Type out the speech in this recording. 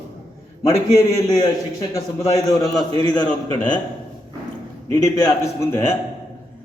ಮಡಿಕೇರಿಯಲ್ಲಿ ಶಿಕ್ಷಕ ಸಮುದಾಯದವರೆಲ್ಲ ಸೇರಿದ್ದಾರೆ ಒಂದು ಕಡೆ, DDP office ಮುಂದೆ.